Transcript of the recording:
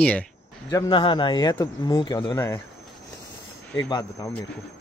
है। जब नहाना ही है तो मुंह क्यों धोना है? एक बात बताओ मेरे को।